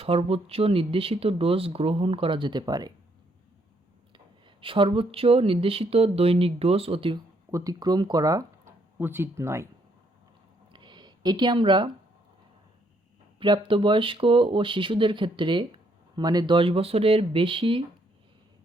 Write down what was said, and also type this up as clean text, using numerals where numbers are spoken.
সর্বোচ্চ নির্দেশিত ডোজ গ্রহণ করা যেতে পারে। সর্বোচ্চ নির্দেশিত দৈনিক ডোজ অতিক্রম করা উচিত নয়। এটি আমরা প্রাপ্তবয়স্ক ও শিশুদের ক্ষেত্রে, মানে 10 বছরের বেশি।